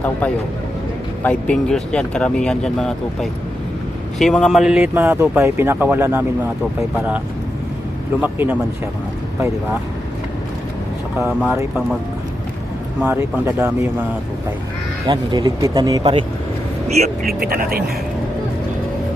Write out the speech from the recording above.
Tupay oh. Five fingers dyan, karamihan dyan mga tupay. Kasi yung mga maliliit mga tupay, pinakawala namin mga tupay para lumaki naman siya mga tupay, di ba? Saka mari pang dadami yung mga tupay. Yan, ililigpit na ni pare. Yep, ligpitan natin.